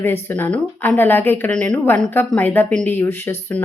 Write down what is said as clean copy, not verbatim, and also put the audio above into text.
వేస్తున్నాను. అండ్ అలాగే ఇక్కడ నేను 1 కప్ మైదా పిండి యూజ్ చేస్తున్నాను.